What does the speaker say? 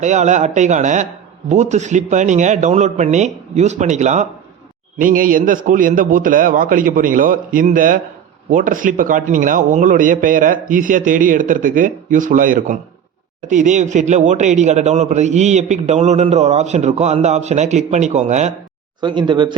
அடையாள அட்டைக்கான பூத் ஸ்லிப்பை நீங்கள் டவுன்லோட் பண்ணி யூஸ் பண்ணிக்கலாம். நீங்கள் எந்த ஸ்கூல், எந்த பூத்தில் வாக்களிக்க போகிறீங்களோ, இந்த ஓட்டர் ஸ்லிப்பை காட்டினீங்கன்னா உங்களுடைய பெயரை ஈஸியாக தேடி எடுத்துறதுக்கு யூஸ்ஃபுல்லாக இருக்கும். அடுத்து இதே வெப்சைட்டில் ஓட்டர் ஐடி கார்டை டவுன்லோட் பண்ணுறது இ எபிக் டவுன்லோடுன்ற ஒரு ஆப்ஷன் இருக்கும். அந்த ஆப்ஷனை கிளிக் பண்ணிக்கோங்க. ஸோ இந்த வெப்சைட்.